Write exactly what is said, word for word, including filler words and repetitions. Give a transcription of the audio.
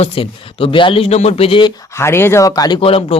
Question. তো বিয়াল্লিশ নম্বর পেজে হারিয়ে যাওয়া কালিকলম।